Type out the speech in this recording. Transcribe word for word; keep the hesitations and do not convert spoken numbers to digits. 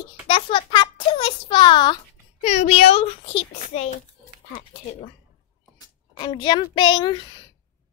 That's what part two is for. Hmm, we'll keep saying part two. I'm jumping.